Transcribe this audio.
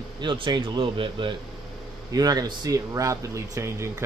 It'll change a little bit, but you're not going to see it rapidly changing.